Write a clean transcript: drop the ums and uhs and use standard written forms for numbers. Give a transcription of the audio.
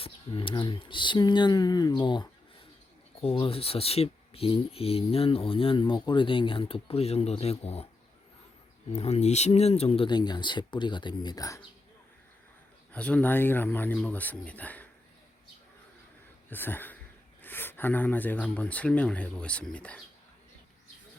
한 10년 뭐 고서 12년, 5년 뭐 고래 된 게 한 두 뿌리 정도 되고, 한 20년 정도 된 게 한 세 뿌리가 됩니다. 아주 나이가 많이 먹었습니다. 그래서 하나하나 제가 한번 설명을 해 보겠습니다.